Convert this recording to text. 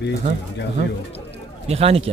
Benzin, gaz yo'q. Mexanika.